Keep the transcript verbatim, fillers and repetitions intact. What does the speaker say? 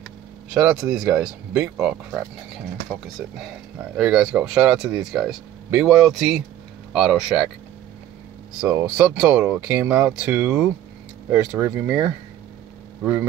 Shout out to these guys. B oh crap, I can't even focus it. All right, there you guys go. Shout out to these guys. B Y O T Auto Shack. So subtotal came out to, there's the rearview mirror. Rearview